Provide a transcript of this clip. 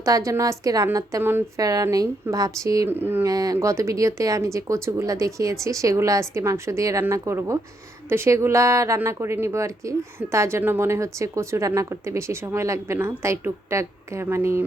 তার জন্য আজকে রান্নার তেমন ফেরা নেই। ভাবছি গত ভিডিওতে আমি যে কচুগুলা দেখিয়েছি সেগুলো আজকে মাংস দিয়ে রান্না করব। তো সেগুলা রান্না করে নিব আর কি। তার জন্য মনে হচ্ছে কচু রান্না করতে বেশি সময় লাগবে না, তাই টুকটাক মানে।